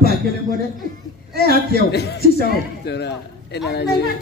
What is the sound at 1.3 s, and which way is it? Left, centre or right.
A man's voice, left.